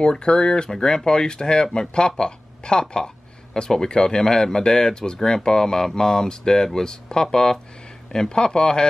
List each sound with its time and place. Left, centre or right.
0.0 s speech: left